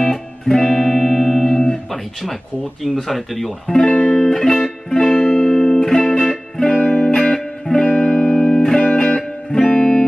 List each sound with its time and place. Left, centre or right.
0.1 s music: centre
2.8 s speech: centre
3.6 s speech: centre
4.3 s music: centre